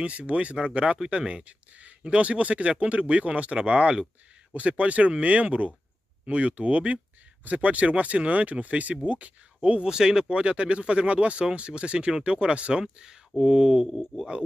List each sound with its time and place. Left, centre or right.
0.0 s speech: right
9.8 s speech: centre
12.8 s mantra: centre